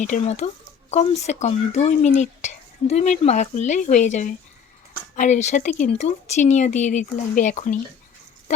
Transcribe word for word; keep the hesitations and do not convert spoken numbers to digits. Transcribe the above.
মিনিটের মতো, কমসে কম দুই মিনিট, দুই মিনিট মাখা করলেই হয়ে যাবে। আর এর সাথে কিন্তু চিনিও দিয়ে দিতে লাগবে এখনই। তো।